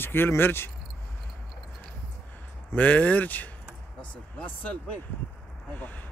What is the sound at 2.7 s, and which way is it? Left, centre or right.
Speech, centre.